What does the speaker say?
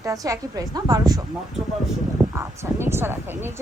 এটা আছে একই প্রাইস না, 1200? মাত্র 1200 টাকা। আচ্ছা, নেক্সটটা দেখাই। নেক্সট।